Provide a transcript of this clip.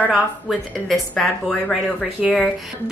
Start off with this bad boy right over here.